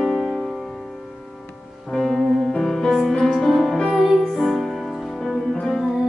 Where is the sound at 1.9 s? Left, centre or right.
Centre.